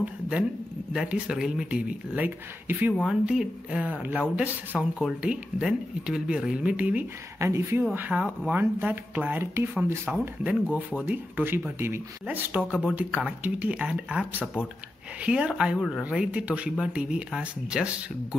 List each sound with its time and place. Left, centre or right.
0.0 s a man's voice: centre
1.3 s speech: centre
1.8 s speech: centre
3.1 s speech: centre
3.8 s speech: right
7.3 s speech: right
8.1 s speech: centre
8.5 s speech: right
10.1 s speech: centre; by 12.0 s right
12.3 s speech: right
15.2 s speech: centre